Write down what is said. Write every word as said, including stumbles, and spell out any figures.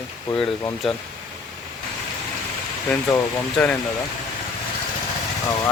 పోయేది పంచాన్. ఫ్రెండ్స్, పంచాన్ ఏందా?